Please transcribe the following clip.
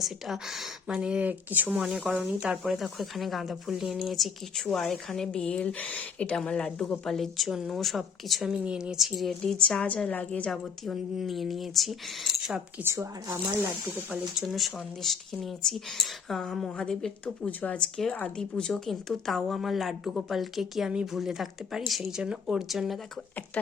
সেটা মানে কিছু মনে করনি। তারপরে দেখো এখানে গাঁদা ফুল নিয়ে নিয়েছি কিছু, আর এখানে বেল, এটা আমার লাড্ডু গোপালের জন্য সব কিছু আমি নিয়ে নিয়েছি রেডি, যা যা লাগে যাবতীয় নিয়ে নিয়েছি সব কিছু। আর আমার লাড্ডু গোপালের জন্য সন্দেশ নিয়ে নিয়েছি। মহাদেবের তো পুজো আজকে, আদি পুজো, কিন্তু তাও আমার লাড্ডু গোপালকে কি আমি ভুলে থাকতে পারি? সেই জন্য ওর জন্য দেখো একটা।